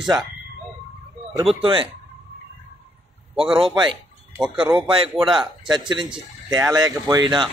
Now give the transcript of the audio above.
ప్రభుత్వమే ఒక్క రూపాయి కూడా చర్చి నుంచి తేలేకపోయినా.